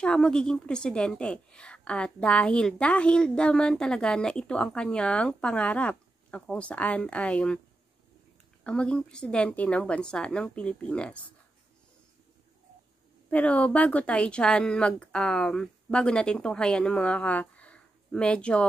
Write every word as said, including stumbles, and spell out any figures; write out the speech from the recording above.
Siya ang magiging presidente. At dahil, dahil naman talaga na ito ang kanyang pangarap, ang kung saan ay ang maging presidente ng bansa ng Pilipinas. Pero bago tayo dyan, mag, um, bago natin tunghayan ng mga ka, medyo